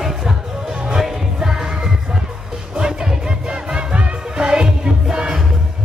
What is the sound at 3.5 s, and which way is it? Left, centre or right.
Music, right.